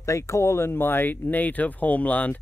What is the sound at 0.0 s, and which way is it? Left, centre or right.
Speech, left.